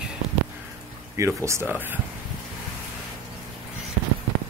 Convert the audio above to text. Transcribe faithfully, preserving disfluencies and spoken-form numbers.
Beautiful stuff.